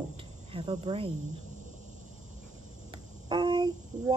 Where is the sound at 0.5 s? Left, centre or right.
Centre.